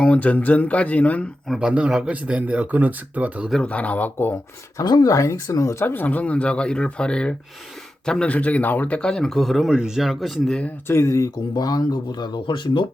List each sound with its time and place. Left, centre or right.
0.0 s speech: left
1.5 s speech: centre
3.6 s speech: centre
4.8 s speech: left
5.1 s speech: left
5.8 s a man's voice: left; by 10.5 s centre
10.8 s speech: left
11.5 s speech: left